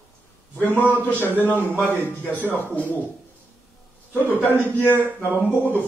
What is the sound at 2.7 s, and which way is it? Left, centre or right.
Speech, left.